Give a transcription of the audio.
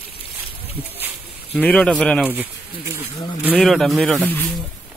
ମୀରଟା ପୁରା ନେଉଛି, ମୀରଟା।